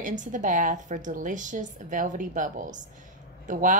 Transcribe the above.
Into the bath for delicious velvety bubbles. The